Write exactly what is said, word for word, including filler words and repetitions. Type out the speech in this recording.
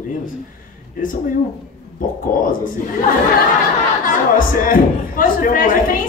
Eles são meio bocós, assim. Não, é sério. Poxa, o Fred.